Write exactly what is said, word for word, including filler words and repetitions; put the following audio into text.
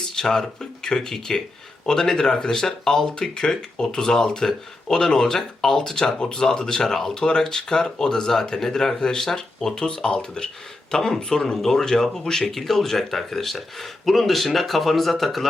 Çarpı kök iki. O da nedir arkadaşlar? altı kök otuz altı. O da ne olacak? altı çarpı otuz altı dışarı altı olarak çıkar. O da zaten nedir arkadaşlar? otuz altıdır. Tamam, sorunun doğru cevabı bu şekilde olacaktı arkadaşlar. Bunun dışında kafanıza takılan